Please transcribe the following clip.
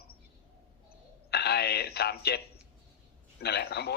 ให้ 37 นั่นแหละข้างบ